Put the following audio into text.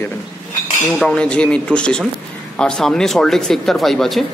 যাবেন নিউ টাউনের যে মেট্রো স্টেশন। আর সামনে সল্টলেক সেক্টর 5 আছে।